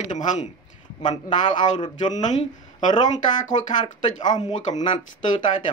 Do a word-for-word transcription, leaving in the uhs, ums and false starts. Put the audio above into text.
ទំហឹង បណ្ដាលឲ្យរថយន្តនឹងរងការខូចខាតខ្ទេចអស់មួយកំណាត់ស្ទើរតែទាំង។